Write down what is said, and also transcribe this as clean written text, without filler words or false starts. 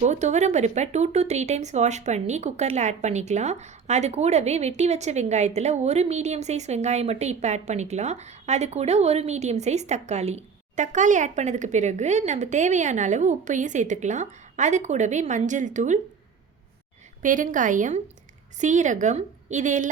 இப்போது துவரம் பருப்பை 2 to 3 times wash பண்ணி குக்கரில் ஆட் பண்ணிக்கலாம். அது கூடவே வெட்டி வச்ச வெங்காயத்தில் ஒரு மீடியம் சைஸ் வெங்காயம் மட்டும் இப்போ ஆட் பண்ணிக்கலாம். அது கூட ஒரு மீடியம் சைஸ் தக்காளி. தக்காளி ஆட் பண்ணதுக்கு பிறகு நம்ம தேவையான அளவு உப்பையும் சேர்த்துக்கலாம். அது கூடவே மஞ்சள் தூள், பெருங்காயம், சீரகம் இது.